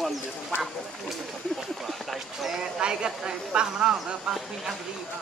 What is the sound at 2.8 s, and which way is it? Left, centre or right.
Speech, right.